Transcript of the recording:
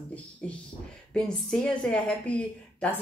Ich bin sehr, sehr happy, dass